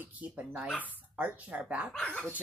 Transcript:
Keep a nice arch in our back, which